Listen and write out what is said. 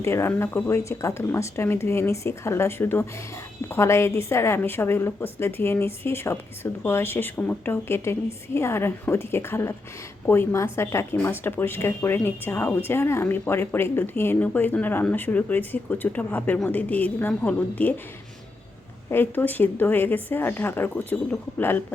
দিয়ে রান্না করবো। এই যে কাতল মাছটা আমি ধুয়ে নিছি, খালা শুধু খলাইয়ে দিছে আর আমি সব এগুলো কষলে ধুয়ে নিছি। সব কিছু ধোয়া শেষ, কোমরটাও কেটে নিছি। আর ওদিকে খালা কই মাছ আর টাকি মাছটা পরিষ্কার করে নিচ্ছে হাউজে, আর আমি পরে পরে এগুলো ধুয়ে নেবো। এই জন্য রান্না শুরু করেছি। কচুটা ভাপের মধ্যে দিয়ে দিলাম হলুদ দিয়ে, এই তো সিদ্ধ হয়ে গেছে। আর ঢাকার কচুগুলো খুব লাল।